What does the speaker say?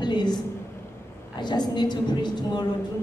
Please, I just need to preach tomorrow. Do